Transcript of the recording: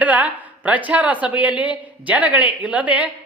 ನಡೆದ ಪ್ರಚಾರ ಸಭೆಯಲ್ಲಿ ಜನಗಳೇ ಇಲ್ಲದೆ.